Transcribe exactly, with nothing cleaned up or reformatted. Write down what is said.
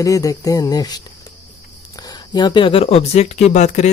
चलिए देखते हैं नेक्स्ट। यहाँ पे अगर ऑब्जेक्ट की बात करें।